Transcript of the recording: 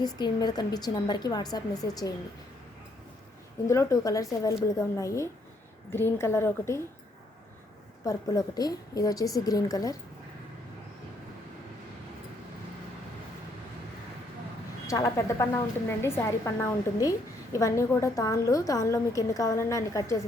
Screen మీద కనిపించే నెంబర్కి వాట్సాప్ మెసేజ్ చేయండి. ఇందులో 2 కలర్స్ అవైలబుల్గా ఉన్నాయి. గ్రీన్ కలర్ ఒకటి, పర్పుల్ ఒకటి. ఇది వచ్చేసి గ్రీన్ కలర్. చాలా పెద్ద పన్నా ఉంటుందండి, శారీ పన్నా ఉంటుంది. ఇవన్నీ కూడా తాన్లు మీకు ఎన్ని కావాలన్నా అన్ని కట్ చేసి.